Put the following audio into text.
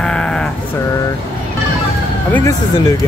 Sir. I think this is a new game.